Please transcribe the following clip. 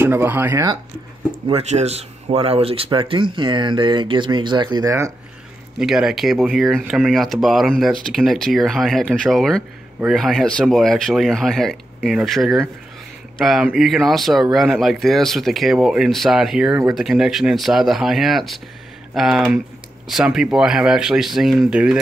Of a hi-hat, which is what I was expecting, and it gives me exactly that. You got a cable here coming out the bottom that's to connect to your hi-hat controller, or your hi-hat cymbal actually, your hi-hat, trigger. You can also run it like this with the cable inside here, with the connection inside the hi-hats. Some people I have actually seen do